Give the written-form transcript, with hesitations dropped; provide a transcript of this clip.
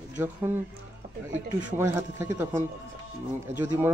যখন একটু সময় হাতে থাকে তখন যদি মনে